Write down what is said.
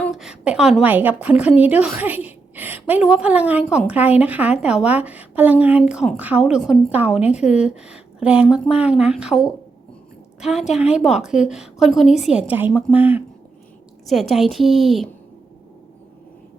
ไปอ่อนไหวกับคนคนนี้ด้วย ไม่รู้ว่าพลังงานของใครนะคะ แต่ว่าพลังงานของเขาหรือคนเก่าเนี่ยคือแรงมากๆนะเขา ถ้าจะให้บอกคือคนคนนี้เสียใจมากๆ เสียใจที่